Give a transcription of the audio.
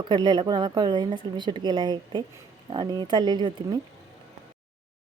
पकडलेला, कोणाला कळलंही नसेल मी शूट केलं आहे ते. आणि चाललेली होती मी.